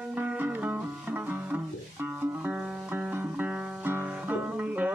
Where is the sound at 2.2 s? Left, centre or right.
Right.